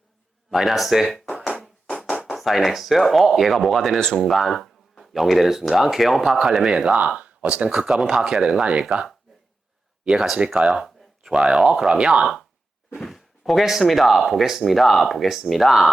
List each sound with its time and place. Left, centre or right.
0.5 s speech: centre
2.2 s speech: centre
7.2 s speech: right
7.7 s speech: centre
10.3 s speech: centre
10.7 s speech: centre
12.2 s speech: centre